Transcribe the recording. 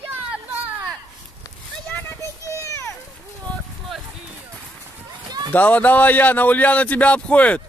Давай, давай, Яна, Ульяна тебя обходит.